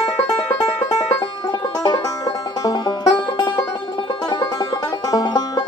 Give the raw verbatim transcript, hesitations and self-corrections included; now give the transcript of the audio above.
(no speech)